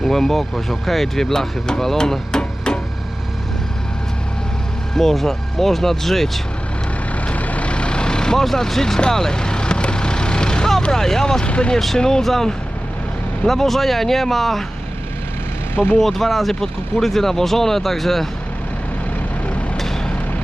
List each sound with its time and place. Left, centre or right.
0.1 s speech: centre
4.9 s speech: centre
7.3 s vehicle: left; by 8.4 s centre
8.4 s speech: centre
9.0 s vehicle: centre
10.9 s speech: centre
11.4 s speech: left
11.9 s speech: centre
13.5 s speech: centre
15.7 s speech: left
16.0 s speech: centre
19.7 s vehicle: centre